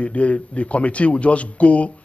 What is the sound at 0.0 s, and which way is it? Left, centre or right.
A man's voice, left.